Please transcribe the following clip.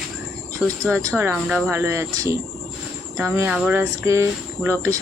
সুস্থ আছো আর আমরা ভালো আছি। তো আমি আবার আজকে ব্লগটি।